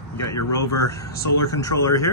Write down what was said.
You got your Rovr solar controller here.